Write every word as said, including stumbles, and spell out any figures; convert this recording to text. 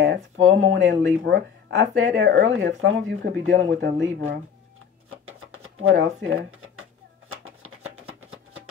Yes, full moon in Libra. I said that earlier. Some of you could be dealing with a Libra. What else here?